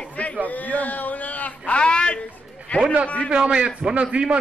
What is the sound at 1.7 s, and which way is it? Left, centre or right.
Speech, left.